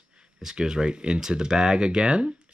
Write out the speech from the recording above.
This goes right into the bag again.